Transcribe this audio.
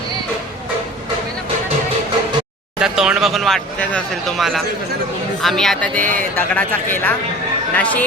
तर तोंड बघून वाटतच असेल तुम्हाला, आम्ही आता ते दगडाचा केला नशीब.